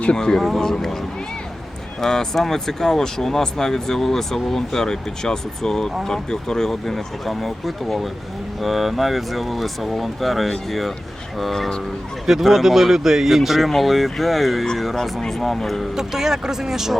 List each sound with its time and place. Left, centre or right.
0.0 s speech: centre
2.0 s speech: centre
16.0 s speech: centre